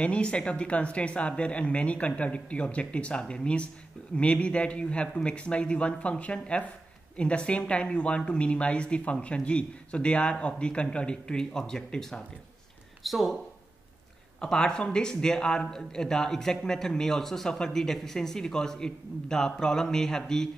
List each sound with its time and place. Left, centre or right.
0.0 s a man's voice: left
13.0 s speech: centre
14.4 s a man's voice: centre